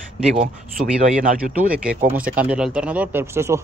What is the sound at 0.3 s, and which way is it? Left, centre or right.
Speech, right.